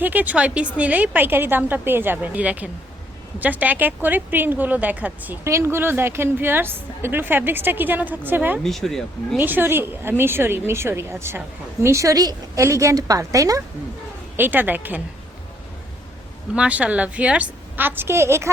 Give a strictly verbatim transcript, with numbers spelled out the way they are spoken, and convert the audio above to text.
থেকে ছয় পিস নিলেই পাইকারি দামটা পেয়ে যাবেন। এই দেখেন, জাস্ট এক এক করে প্রিন্টগুলো দেখাচ্ছি। প্রিন্টগুলো দেখেন ভিউয়ার্স, এগুলো ফ্যাব্রিক্সটা কি যেন থাকছে ভাই? মিশরি আপু। মিশরি, মিশরি, মিশরি। আচ্ছা, মিশরি এলিগেন্ট পার, তাই না? এইটা দেখেন, মাশাআল্লাহ ভিউয়ার্স, আজকে এখানে।